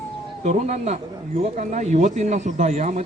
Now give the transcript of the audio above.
तरुणांना, युवकांना, युवतींना सुद्धा यामध्ये.